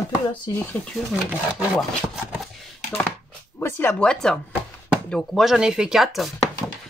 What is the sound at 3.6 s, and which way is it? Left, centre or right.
Speech, left.